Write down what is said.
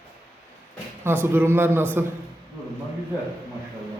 Nasıl durumlar nasıl? Durumlar güzel maşallah.